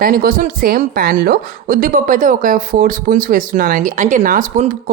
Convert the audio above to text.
దానికోసం సేమ్ ప్యాన్లో ఉద్దిపప్పు అయితే ఒక 4 స్పూన్స్ వేస్తున్నానండి. అంటే నా స్పూన్.